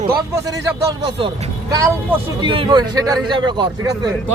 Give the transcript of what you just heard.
10 বছর হিসাব 10 বছর, কাল পরশু কি হইব সেটার হিসাবে কর, ঠিক আছে?